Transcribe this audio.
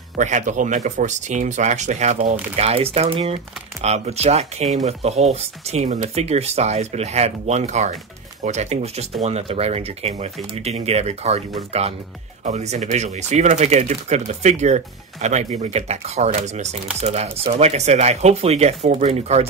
where it had the whole Megaforce team, so I actually have all of the guys down here. But that came with the whole team and the figure size, but it had one card, which I think was just the one that the Red Ranger came with. You didn't get every card you would have gotten of these individually. So even if I get a duplicate of the figure, I might be able to get that card I was missing. So like I said, I hopefully get 4 brand new cards.